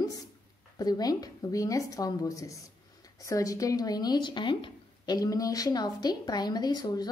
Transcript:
Prevent venous thrombosis. Surgical drainage and elimination of the primary source.